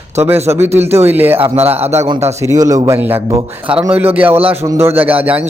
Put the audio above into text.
তবে ছবি তুলতে হইলে আপনারা আধা ঘন্টা সিরিয়ালে উবানি লাগবো, কারণ হইল গিয়া ওলা সুন্দর জায়গা, যাইন।